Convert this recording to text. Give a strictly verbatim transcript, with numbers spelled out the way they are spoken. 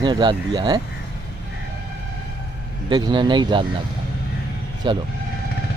ने डाल दिया है, विक्स ने नहीं डालना था। चलो।